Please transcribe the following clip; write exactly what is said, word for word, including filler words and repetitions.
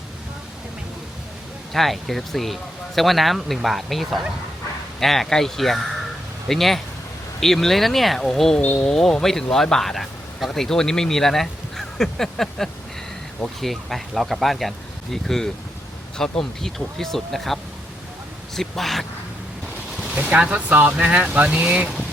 ใช่ เจ็ดสิบสี่แสดงว่าน้ำหนึ่งบาทไม่ใช่สองอ่าใกล้เคียง เป็นไง อิ่มเลยนะเนี่ย โอ้โห ไม่ถึงร้อยบาทอะปกติทุกวันนี้ไม่มีแล้วนะ โอเค ไป เรากลับบ้านกัน นี่คือข้าวต้มที่ถูกที่สุดนะครับ สิบ บาท เป็นการทดสอบนะฮะ ตอนนี้